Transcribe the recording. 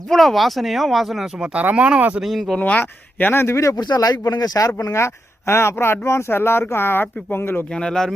அவ்வளோ வாசனையும் வாசனை, சும்மா தரமான வாசனைன்னு சொல்லுவேன். ஏன்னா இந்த வீடியோ பிடிச்சா லைக் பண்ணுங்கள், ஷேர் பண்ணுங்கள். அப்புறம் அட்வான்ஸ் எல்லாருக்கும் ஹாப்பி பொங்கல். ஓகேங்களா? எல்லாருமே.